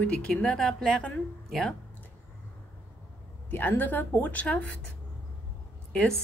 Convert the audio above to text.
Die Kinder da plärren, ja. Die andere Botschaft ist,